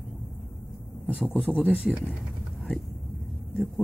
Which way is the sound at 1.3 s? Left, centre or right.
Centre.